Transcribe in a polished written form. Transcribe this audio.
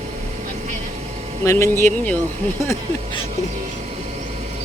เหมือนใครนะ เหมือนมันยิ้มอยู่